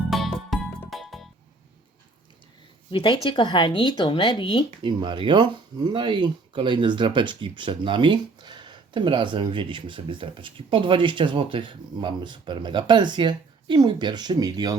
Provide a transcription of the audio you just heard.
Witajcie kochani, to Mary i Mario. No i kolejne zdrapeczki przed nami. Tym razem wzięliśmy sobie zdrapeczki po 20 zł. Mamy super mega pensję i mój pierwszy milion.